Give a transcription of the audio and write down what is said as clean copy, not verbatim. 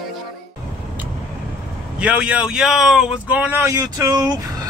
Yo, yo, yo, what's going on, YouTube?